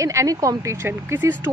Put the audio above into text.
In any competition, किसी।